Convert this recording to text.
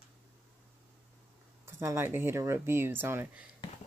Because I like to hear the reviews on it.